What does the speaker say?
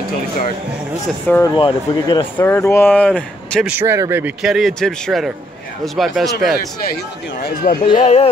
Tony Stark. And who's the third one? If we could get a third one. Tim Shredder, maybe. Kenny and Tim Shredder. Those are my best bets. Today. He's looking all right. Those are my, yeah.